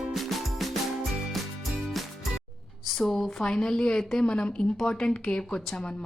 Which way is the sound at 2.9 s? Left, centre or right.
Centre.